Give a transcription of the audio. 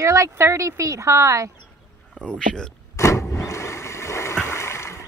You're like 30 feet high. Oh shit.